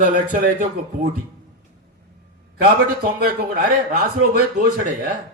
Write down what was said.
లక్షలు అయితే 1 కోటి. కాబట్టి 91 కోటి. అరే రాశిలో పోయి దోషడయ్యా.